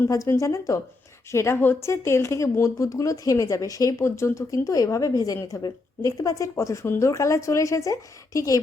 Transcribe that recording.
ভাজবেন জানেন তো? সেটা হচ্ছে তেল থেকে বুদবুদগুলো থেমে যাবে সেই পর্যন্ত কিন্তু এভাবে ভেজে নিতে হবে। দেখতে পাচ্ছেন কত সুন্দর কালার চলে এসেছে। ঠিক এই।